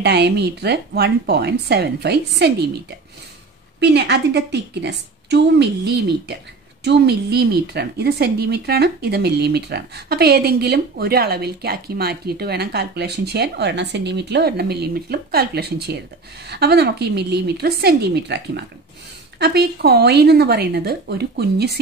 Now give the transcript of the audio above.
Diameter 1.75 centimetre. പിന്നെ അതിന്റെ thickness 2 millimetre, 2 millimetre ആണ്. ഇത് സെന്റിമീറ്റർ ആണ്, ഇത് മില്ലിമീറ്റർ ആണ്. അപ്പോൾ ഏതെങ്കിലും ഒരു അളവിലേക്ക് ആക്കി മാറ്റിയിട്ട് വേണം കാൽക്കുലേഷൻ ചെയ്യാൻ. ഒരെണ്ണം സെന്റിമീറ്ററിലും ഒരെണ്ണം മില്ലിമീറ്ററിലും കാൽക്കുലേഷൻ ചെയ്യരുത്. അപ്പോൾ നമുക്ക് ഈ മില്ലിമീറ്റർ സെന്റിമീറ്റർ ആക്കി മാറ്റണം. അപ്പോൾ ഈ കോയിൻ എന്ന് പറയുന്നത് ഒരു കുഞ്ഞു